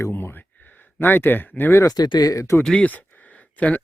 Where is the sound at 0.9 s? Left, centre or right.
Left.